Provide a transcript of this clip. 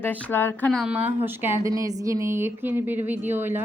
Arkadaşlar, kanalıma hoş geldiniz. Yeni yepyeni bir videoyla.